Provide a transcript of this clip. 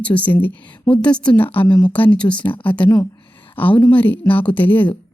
చూసింది. ముద్దొస్తున్న ఆమె ముఖాన్ని చూసిన అతను, అవును మరి నాకు తెలియదు.